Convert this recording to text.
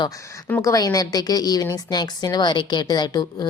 നമുക്ക് വൈകുന്നേരത്തേക്ക് ഈവനിങ് സ്നാക്സിന് പകരമൊക്കെ ആയിട്ട് ഇതായിട്ട്.